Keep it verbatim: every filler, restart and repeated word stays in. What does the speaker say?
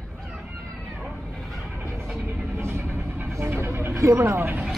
ये बना हुआ है।